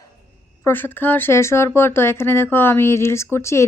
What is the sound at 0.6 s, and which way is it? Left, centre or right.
Speech, left.